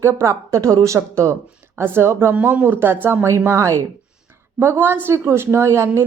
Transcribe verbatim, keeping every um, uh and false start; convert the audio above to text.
प्राप्त ठरू शकतं, असं ब्रह्ममुहूर्ताचा महिमा आहे. भगवान श्रीकृष्ण यांनी.